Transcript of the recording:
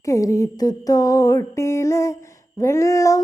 Cherith തോട്ടിലെ വെള്ളം.